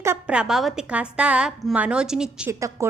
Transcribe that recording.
ఇంకా ప్రభావతి కాస్త మనోజ్ని చిత్త.